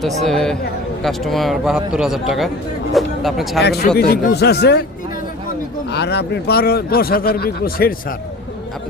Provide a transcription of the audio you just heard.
Customer 72,000 টাকা। তা আপনি ছাড়বেন কত 100 কেজি হলে? গুছ আছে, আর আপনি 12-10 হাজার বিকবো সের ছাড়। আপনি।